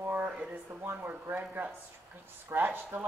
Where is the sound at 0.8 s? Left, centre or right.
Right.